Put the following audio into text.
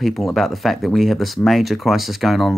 People about the fact that we have this major crisis going on.